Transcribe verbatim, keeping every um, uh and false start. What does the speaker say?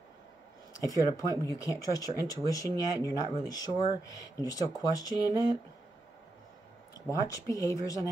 If you're at a point where you can't trust your intuition yet and you're not really sure and you're still questioning it, watch behaviors and